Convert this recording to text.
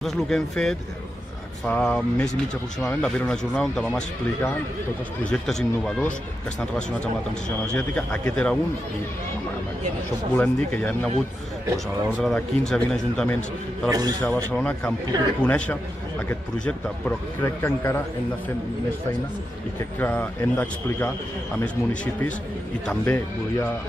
Nosaltres el que hem fet, fa un mes i mig aproximadament, va haver una jornada on vam explicar tots els projectes innovadors que estan relacionats amb la transició energètica. Aquest era un, i amb això volem dir que hi han hagut, doncs, a l'ordre de 15-20 ajuntaments de la província de Barcelona que han pogut conèixer aquest projecte, però crec que encara hem de fer més feina i crec que hem d'explicar a més municipis, i també volia